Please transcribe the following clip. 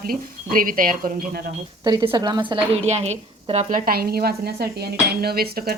आपली ग्रेव्ही तयार करून घेणार आहोत. तर इथे सगळा मसाला रेडी आहे. तर आपला टाईमही वाचण्यासाठी आणि टाईम न वेस्ट.